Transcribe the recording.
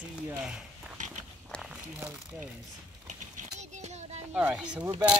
See how it goes. All right, so we're back.